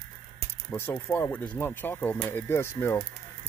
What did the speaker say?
But so far with this lump charcoal, man, it does smell.